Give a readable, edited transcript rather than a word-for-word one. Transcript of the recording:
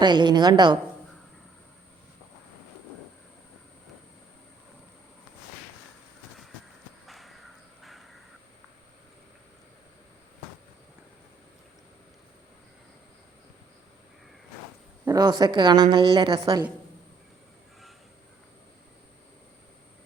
ഇലയിന് കണ്ടോ? റോസൊക്കെ കാണാൻ നല്ല രസമല്ലേ?